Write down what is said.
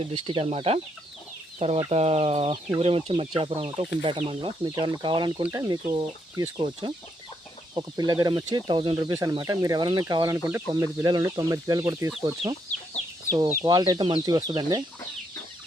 District అనమాట. తర్వాత ఊరేమొచ్చి మత్స్యాపురం అనమాట, హుకుంపేట మండలం. మీకు ఎవరైనా కావాలనుకుంటే మీకు తీసుకోవచ్చు. ఒక పిల్ల ధర వచ్చి 1000 రూపీస్ అనమాట. మీరు ఎవరైనా కావాలనుకుంటే 9 పిల్లలు ఉన్నాయి, 9 పిల్లలు కూడా తీసుకోవచ్చు. సో క్వాలిటీ అయితే మంచిగా వస్తుందండి.